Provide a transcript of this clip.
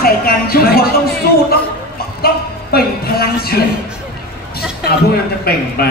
ใส่กันทุกคนต้องสู้ต้องเปล่งพลังเสียง พวกนั้นจะเปล่ง